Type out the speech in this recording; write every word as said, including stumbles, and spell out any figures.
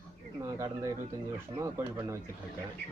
நான் கடந்த இருபத்தஞ்சி வருஷமாக கோழி பண்ணை வச்சிட்ருக்கேன்.